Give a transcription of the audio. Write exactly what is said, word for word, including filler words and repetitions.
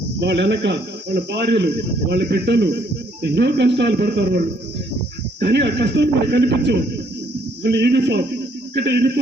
వాళ్ళ వెనక వాళ్ళ భార్యలు, వాళ్ళ బిడ్డలు ఎన్నో కష్టాలు పడతారు వాళ్ళు. కానీ ఆ కష్టాలు మనకు కనిపించవు. వాళ్ళ యూనిఫామ్ ఒకటే యూనిఫామ్.